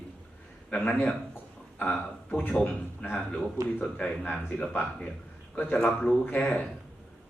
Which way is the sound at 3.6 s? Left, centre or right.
Right.